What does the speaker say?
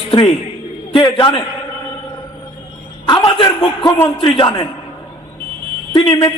স্ত্রী কে জানেন? আমাদের মুখ্যমন্ত্রী জানেন। তিনি।